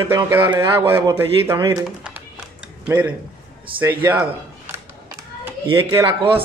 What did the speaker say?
Tengo que darle agua de botellita, miren. Miren, sellada. Y es que la cosa.